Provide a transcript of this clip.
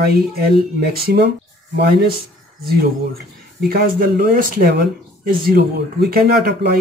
IL maximum minus 0 volt, because the lowest level is 0 volt. We cannot apply